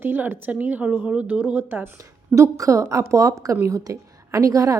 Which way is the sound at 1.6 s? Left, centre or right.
Right.